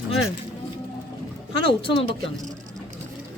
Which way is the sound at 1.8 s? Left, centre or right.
Left.